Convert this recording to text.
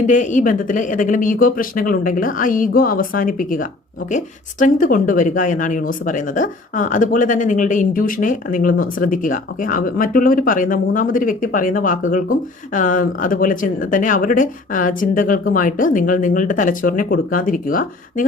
ഈ ബന്ധത്തിൽ ഏതെങ്കിലും ഈഗോ പ്രശ്നങ്ങളുണ്ടെങ്കിൽ ആ ഈഗോ അവസാനിപ്പിക്കുക. ഓക്കെ, സ്ട്രെങ്ത് കൊണ്ടുവരിക എന്നാണ് യൂണിവേഴ്സ് പറയുന്നത്. അതുപോലെ തന്നെ നിങ്ങളുടെ ഇൻറ്റ്യൂഷനെ നിങ്ങളൊന്ന് ശ്രദ്ധിക്കുക. ഓക്കെ, മറ്റുള്ളവർ പറയുന്ന, മൂന്നാമതൊരു വ്യക്തി പറയുന്ന വാക്കുകൾക്കും അതുപോലെ തന്നെ അവരുടെ ചിന്തകൾക്കുമായിട്ട് നിങ്ങൾ നിങ്ങളുടെ തലച്ചോറിനെ കൊടുക്കാതിരിക്കുക.